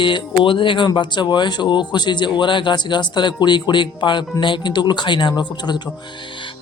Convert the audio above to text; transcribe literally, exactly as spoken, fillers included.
ওদের এখন বাচ্চা বয়স, ও খুশি যে ওরা গাছ গাছ তারা কুড়িয়ে কুড়িয়ে পা নেয়, কিন্তু ওগুলো খাই না আমরা, খুব ছোটো ছোটো।